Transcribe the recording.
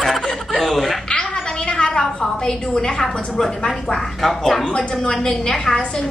นะเออนะ เอาละค่ะตอนนี้นะคะเราขอไปดูนะคะผลสำรวจกันบ้างดีกว่า ครับผม จากคนจำนวนหนึ่งนะคะ ซึ่ง